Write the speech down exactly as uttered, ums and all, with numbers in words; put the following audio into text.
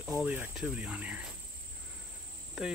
All the activity on here. They